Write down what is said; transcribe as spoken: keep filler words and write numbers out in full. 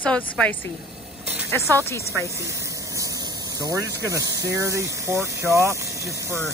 So it's spicy. It's salty spicy. So we're just gonna sear these pork chops just for